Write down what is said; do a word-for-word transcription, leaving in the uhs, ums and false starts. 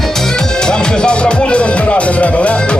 Там ще завтра буду розбирати треба, легко.